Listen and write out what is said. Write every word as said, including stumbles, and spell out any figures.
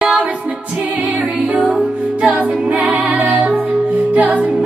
It's material, doesn't matter, doesn't.